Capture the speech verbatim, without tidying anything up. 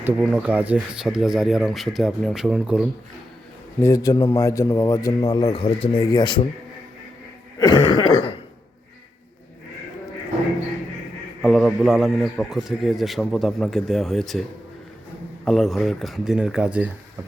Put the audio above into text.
গুরুত্বপূর্ণ কাজে সদকা জারিয়ার অংশতে আপনি অংশগ্রহণ করুন। নিজের জন্য, মায়ের জন্য, বাবার জন্য, আল্লাহর ঘরের জন্য এগিয়ে আসুন। আল্লাহ রাব্বুল আলমিনের পক্ষ থেকে যে সম্পদ আপনাকে দেওয়া হয়েছে আল্লাহর ঘরের দিনের কাজে।